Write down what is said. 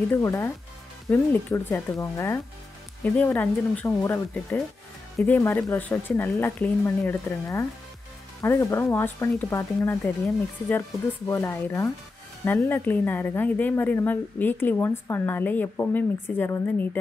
இது கூட Vim liquid சேர்த்துக்கோங்க. இதே ஒரு 5 நிமிஷம் ஊற விட்டுட்டு இதே மாதிரி ப்ரஷ் வச்சு நல்லா க்ளீன் பண்ணி எடுத்துருங்க. அதுக்கப்புறம் வாஷ் பண்ணிட்டு பார்த்தீங்கன்னா தெரியும், மிக்ஸி ஜார் புதுசு போல் ஆயிரும், நல்லா க்ளீன் ஆயிருக்கும். இதே மாதிரி நம்ம வீக்லி ஒன்ஸ் பண்ணாலே எப்போவுமே மிக்ஸி ஜார் வந்து நீட்டாக.